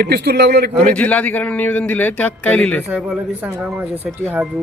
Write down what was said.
पिस्तूल लावणार तुम्ही जिल्हाधिकाऱ्यांना निवेदन दिलंय, त्यात काय लिहिलंय? साहेबाला बी सांगा माझ्यासाठी हात.